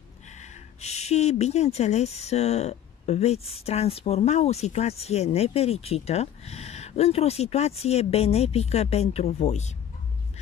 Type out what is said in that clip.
Și, bineînțeles, veți transforma o situație nefericită într-o situație benefică pentru voi.